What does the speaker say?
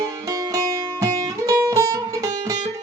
(no speech)